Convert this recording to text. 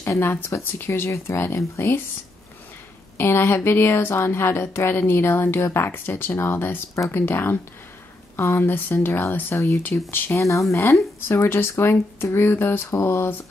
And that's what secures your thread in place. And I have videos on how to thread a needle and do a backstitch and all this broken down on the Cyndarella Sew YouTube channel, men. So we're just going through those holes.